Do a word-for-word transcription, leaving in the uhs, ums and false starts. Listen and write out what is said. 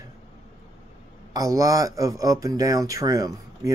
A lot of up and down trim. You